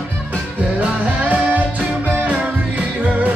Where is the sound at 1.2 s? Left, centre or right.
Right.